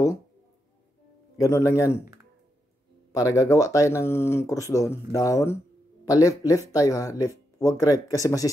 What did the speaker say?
Ganun lang yan. Para gagawa tayo ng cross doon, down, pa left, left tayo ha, left, wag right kasi.